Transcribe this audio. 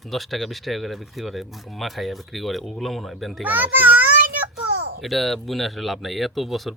10 টাকা 20 টাকা করে বিক্রি করে, মাখাইয়া বিক্রি করে, ওগুলো মনে হয় ব্যান থেকে আনা হয়েছিল। এটা বুনে আসলে লাভ নাই, এত বছর।